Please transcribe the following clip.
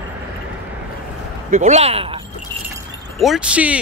그리고 올라! 옳지!